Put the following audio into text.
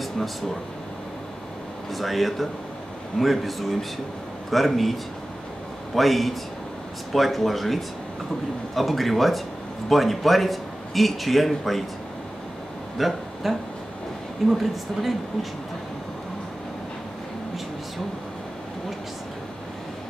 На 40. За это мы обязуемся кормить, поить, спать ложить, обогревать, в бане парить и чаями поить. Да? Да. И мы предоставляем очень теплую компанию, очень веселых, творческих.